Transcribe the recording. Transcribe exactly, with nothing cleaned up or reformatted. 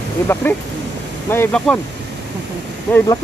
May block three? May block one. May block.